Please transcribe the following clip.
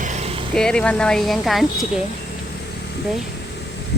കയറി വന്ന വഴി ഞാൻ കാണിച്ചേ. ദേ.